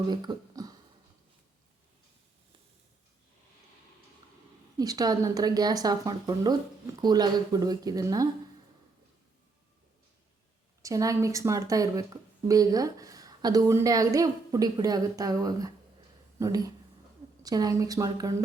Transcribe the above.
ಇಷ್ಟಾದ ನಂತರ gas off ಮಾಡಿಕೊಂಡು ಕೂಲಾಗಕ್ಕೆ ಬಿಡಬೇಕು. ಇದನ್ನು ಚೆನ್ನಾಗಿ ಮಿಕ್ಸ್ ಮಾಡ್ತಾ ಇರಬೇಕು. ಬೇಗ ಅದು ಉಂಡೆ ಆಗದೆ ಪುಡಿ ಪುಡಿ ಆಗುತ್ತೆ ಆಗುವಾಗ. ನೋಡಿ, ಚೆನ್ನಾಗಿ ಮಿಕ್ಸ್ ಮಾಡ್ಕೊಂಡು.